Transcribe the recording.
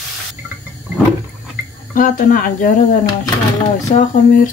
Haatana canjeeradana, maasha Allah, way soo khamiir.